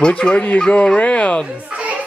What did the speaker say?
Which way do you go around?